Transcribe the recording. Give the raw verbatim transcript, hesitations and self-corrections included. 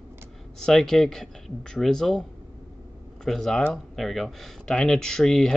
Psychic Drizzle. Drizzile. There we go. Dynatree.